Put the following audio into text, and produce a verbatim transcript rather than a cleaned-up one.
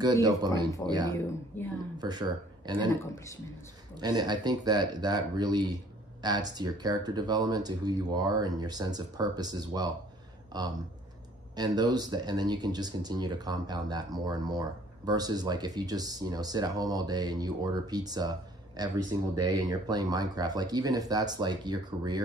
Good dopamine, Different for yeah. you. Yeah. For sure. And And then accomplishment, of course. And I think that that really adds to your character development, to who you are, and your sense of purpose as well. Um, and those that, and then you can just continue to compound that more and more. Versus like if you just, you know, sit at home all day and you order pizza every single day and you're playing Minecraft, like even if that's like your career.